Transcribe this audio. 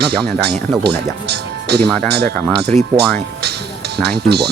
နော်ပြောင်းပြန်တိုင်းရင်အနှုတ်ဖို့နဲ့ပြခုဒီမှာတိုင်းလိုက်တဲ့အခါမှာ3.92ပေါ့။